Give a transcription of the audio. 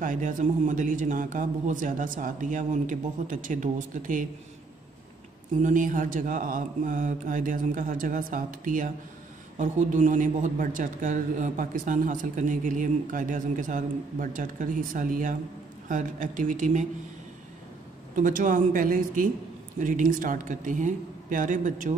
कायद आज़म मोहम्मद अली जिन्ना का बहुत ज़्यादा साथ दिया। वो उनके बहुत अच्छे दोस्त थे। उन्होंने हर जगह कायद आज़म का हर जगह साथ दिया और ख़ुद उन्होंने बहुत बढ़ चढ़ कर पाकिस्तान हासिल करने के लिए कायद आज़म के साथ बढ़ चढ़ कर हिस्सा लिया हर एक्टिविटी में। तो बच्चों, हम पहले इसकी रीडिंग स्टार्ट करते हैं। प्यारे बच्चों।